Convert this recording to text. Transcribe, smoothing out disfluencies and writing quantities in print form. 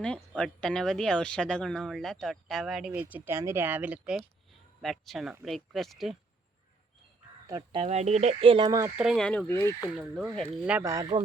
ഒട്ടനവധി ഔഷധ ഗുണമുള്ള തൊട്ടാവാടി വെച്ചിട്ടാണ് രാവിലത്തെ ഭക്ഷണം, ബ്രേക്ക്ഫാസ്റ്റ്. തൊട്ടാവാടിയുടെ ഇല മാത്രമേ ഞാൻ ഉപയോഗിക്കുന്നുള്ളൂ. എല്ലാ ഭാഗവും.